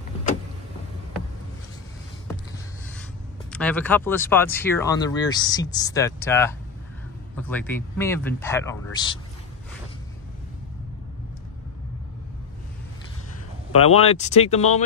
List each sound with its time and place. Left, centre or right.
3.6 s speech: centre
13.7 s speech: centre